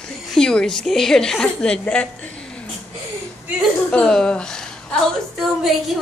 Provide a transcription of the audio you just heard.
You were scared half the death. Dude, I was still making.